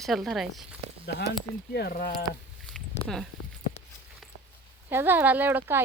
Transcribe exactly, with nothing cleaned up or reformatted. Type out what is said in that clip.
कशाला धरायची? दहा आणि तीन तेरा. हां, ह्या झाडाला एवढं काय.